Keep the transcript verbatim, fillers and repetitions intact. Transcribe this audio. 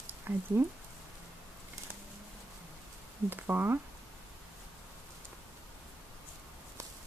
Один, два.